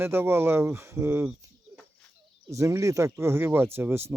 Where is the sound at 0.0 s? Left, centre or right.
Right.